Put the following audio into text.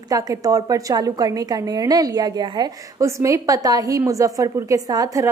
के तौर पर चालू करने का निर्णय लिया गया है, उसमें पताही मुजफ्फरपुर के साथ।